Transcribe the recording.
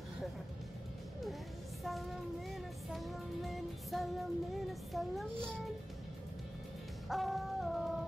Salamin, salamin, salamin, salamin. Oh.